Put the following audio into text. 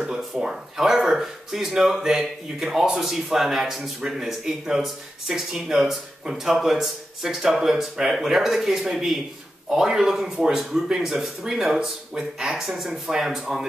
Triplet form. However, please note that you can also see flam accents written as eighth notes, 16th notes, quintuplets, sextuplets, right? Whatever the case may be, all you're looking for is groupings of three notes with accents and flams on the